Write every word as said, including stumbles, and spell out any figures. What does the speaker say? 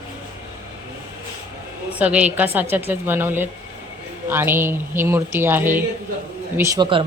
सगळे एका साच्यातलेच बनवलेत आणि ही मूर्ती आहे विश्वकर्मा.